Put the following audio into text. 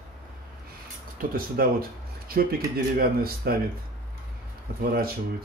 Кто-то сюда вот чопики деревянные ставит, отворачивают.